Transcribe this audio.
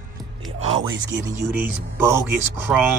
They always giving you these bogus chrome.